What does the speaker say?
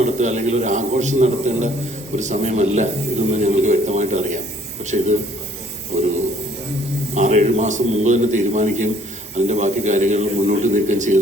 നടത്തുക അല്ലെങ്കിൽ ഒരു ആഘോഷം നടത്തേണ്ട ഒരു സമയമല്ല ഇതെന്ന് ഞങ്ങൾക്ക് വ്യക്തമായിട്ട് അറിയാം. പക്ഷേ ഇത് ഒരു 6-7 മാസം മുമ്പ് തന്നെ തീരുമാനിക്കുകയും അതിന്റെ ബാക്കി കാര്യങ്ങൾ മുന്നോട്ട് നീക്കുകയും ചെയ്തു.